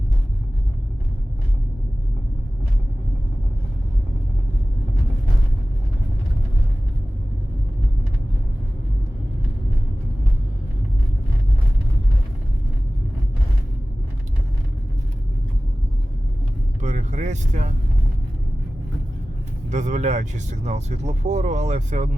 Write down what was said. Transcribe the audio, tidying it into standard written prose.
Перехрестя, дозволяючи сигнал світлофору, але все одно.